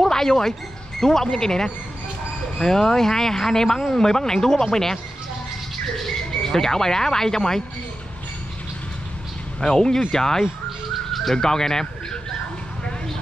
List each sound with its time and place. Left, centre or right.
0.0 s speech: centre
9.6 s speech: centre